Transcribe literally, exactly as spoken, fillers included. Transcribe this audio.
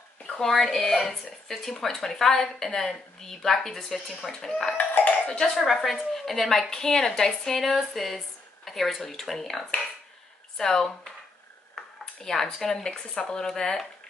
Corn is fifteen point two five, and then the black beans is fifteen point two five. So just for reference, and then my can of diced tomatoes is, I think I already told you, twenty ounces. So yeah, I'm just gonna mix this up a little bit.